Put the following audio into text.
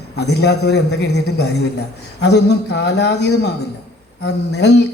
അതില്ലാത്തവർ എന്തൊക്കെ എഴുതിയിട്ടും കാര്യമില്ല. അതൊന്നും കാലാതീതമാവില്ല. അത് നിലനിൽക്കും.